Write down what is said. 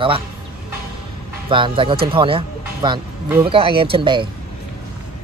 Các bạn. Và dành cho chân thon nhé. Và đối với các anh em chân bè.